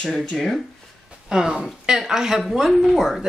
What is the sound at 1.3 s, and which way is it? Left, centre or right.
Speech, centre.